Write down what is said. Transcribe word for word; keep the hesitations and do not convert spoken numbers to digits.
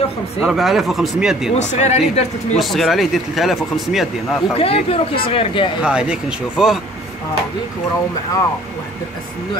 أربعة آلاف وخمسمية دينار. والصغير عليه دار ثلاثمية. والصغير عليه دير ثلاثة آلاف وخمسمية دينار. وكاين perroquet صغير كاع. هاي ليك نشوفوه. هاوليك وراهو مع واحد النوع.